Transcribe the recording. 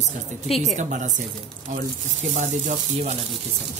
करते हैं, ठीक है। इसका बड़ा साइज है। और उसके बाद ये जो आप ये वाला देखिए सर।